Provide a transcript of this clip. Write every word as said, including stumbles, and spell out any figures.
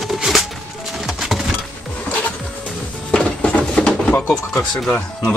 Упаковка, как всегда, на